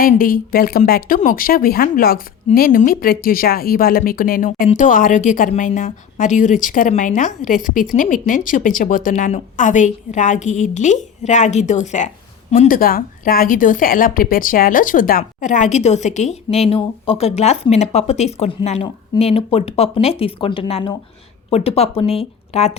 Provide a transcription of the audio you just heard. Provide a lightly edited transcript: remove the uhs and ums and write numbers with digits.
అండి, welcome back to Moksha Vihaan vlogs. నేను మీ ప్రత్యూష. ఇవాళ మీకు నేను ఎంతో ఆరోగ్యకరమైన మరియు రుచికరమైన రెసిపీస్ని మీకు నేను చూపించబోతున్నాను. అవే రాగి ఇడ్లీ, రాగి దోశ. ముందుగా రాగి దోశ ఎలా ప్రిపేర్ చేయాలో చూద్దాం. రాగి దోశకి నేను ఒక గ్లాస్ మినపప్పు తీసుకుంటున్నాను. నేను పొట్టుపప్పునే తీసుకుంటున్నాను. పొట్టుపప్పుని రాత్రి